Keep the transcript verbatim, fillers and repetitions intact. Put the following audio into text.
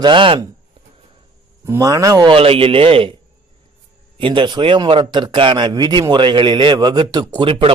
தான் மண ஓலையிலே இந்த சுயம்வரத்திற்கான விதிமுறைகளிலே வகுத்து குறிப்பிட.